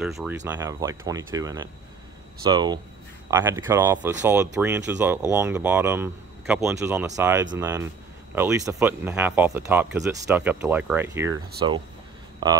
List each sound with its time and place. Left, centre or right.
0.0 s speech: centre